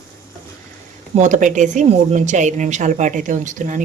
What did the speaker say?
మూత పెట్టేసి 3 నుంచి 5 నిమిషాల పాటు అయితే ఉంచుతున్నాను.